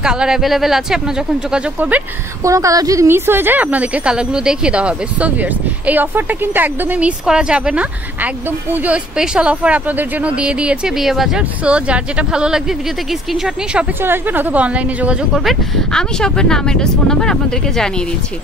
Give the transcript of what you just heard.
Colour available আছে, আপনারা যখন যোগাযোগ করবেন কোনো কালার যদি মিস হয়ে যায় আপনাদেরকে কালারগুলো দেখিয়ে দেওয়া হবে। সো ভিউয়ার্স, এই অফারটা কিন্তু একদমই মিস করা যাবে না, একদম পুজো স্পেশাল অফার আপনাদের জন্য দিয়ে দিয়েছে বিয়ে বাজার। সো যার যেটা ভালো লাগবে ভিডিও থেকে স্ক্রিনশট নিয়ে শপে চলে আসবেন অথবা অনলাইনে যোগাযোগ করবেন। আমি শপের নাম, address, phone number আপনাদেরকে জানিয়ে দিচ্ছি।